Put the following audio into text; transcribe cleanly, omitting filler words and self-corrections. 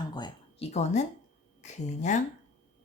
거예요. 이거는 그냥.